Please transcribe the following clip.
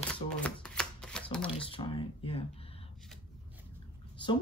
Swords. Someone is trying, yeah. Someone